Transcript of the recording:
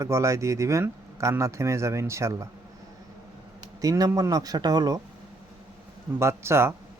গলায় দিয়ে দিবেন, কান্না থেমে যাবে ইনশাল্লাহ। 3 নম্বর নকশাটা হলো বাচ্চা।